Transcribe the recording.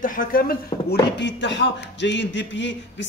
تاعها كامل، و les pieds تاعها جايين des pieds.